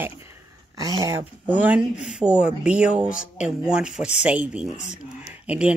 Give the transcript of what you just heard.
I have one for bills and one for savings. And then